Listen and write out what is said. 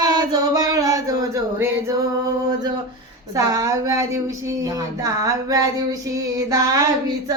जो बाळा जो जो रे जो जो. सहाव्या दिवशी, 10व्या दिवशी दहावीच.